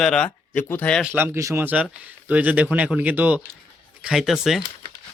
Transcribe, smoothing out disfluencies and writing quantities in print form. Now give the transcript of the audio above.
এরা যে কোথায় আসলাম, কি সমাচার। তো এই যে দেখুন এখন কিন্তু খাইতেছে।